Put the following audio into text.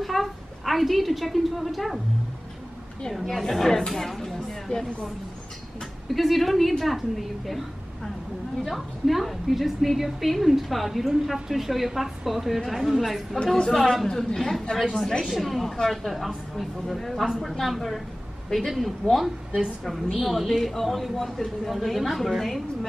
Have ID to check into a hotel? Yeah. Yes. Yeah, of course. Because you don't need that in the UK. You don't? No, you just need your payment card. You don't have to show your passport or your driving license. But there was a registration card that asked me for the passport number. They didn't want this from me. No, they only wanted the Wanted the name, number. Name.